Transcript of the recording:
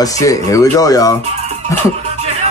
Shit, here we go, y'all.